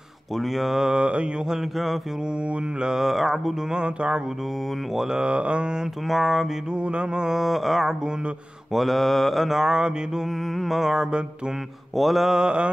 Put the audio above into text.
قل يا أيها الكافرون لا أعبد ما تعبدون ولا أنتم عابدون ما أعبد ولا أنا عابد ما عبدتم ولا.